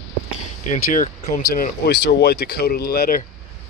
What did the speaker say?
The interior comes in an oyster white Dakota leather.